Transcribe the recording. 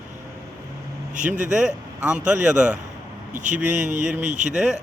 Şimdi de Antalya'da 2022'de.